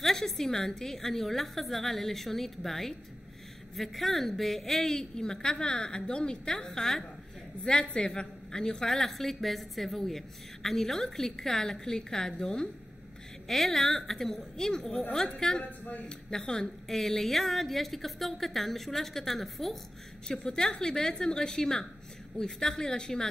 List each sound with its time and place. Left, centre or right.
0.0 s a woman's voice: centre
15.8 s a man's voice: left
16.1 s a woman's voice: centre
20.2 s a woman's voice: centre